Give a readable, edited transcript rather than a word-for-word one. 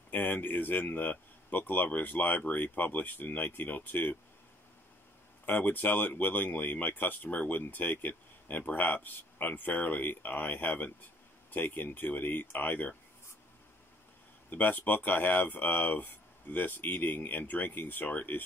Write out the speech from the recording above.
And is in the Booklover's Library, published in 1902. I would sell it willingly. My customer wouldn't take it, and perhaps unfairly, I haven't taken to it either. The best book I have of this eating and drinking sort is